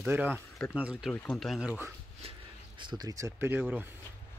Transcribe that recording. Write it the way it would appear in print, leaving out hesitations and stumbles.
Vera v 15 litrových kontajneroch 135 eur.